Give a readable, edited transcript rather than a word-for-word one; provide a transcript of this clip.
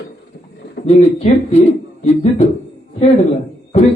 ನಿನ್ನ ಕೀರ್ತಿ ಇದ್ದಿದ್ದು ಹೇಳಿದ್ರಲ್ಲ. ಪುನೀತ್.